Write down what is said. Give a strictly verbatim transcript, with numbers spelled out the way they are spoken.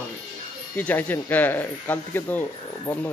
কি চাইছেন? আহ, কাল থেকে তো বন্ধ।